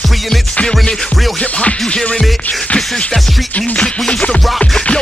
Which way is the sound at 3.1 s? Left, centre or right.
Centre.